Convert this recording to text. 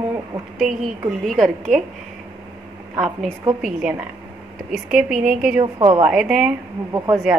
उठते ही कुल्ली करके आपने इसको पी लेना है। तो इसके पीने के जो फ़वाइद हैं बहुत ज़्यादा।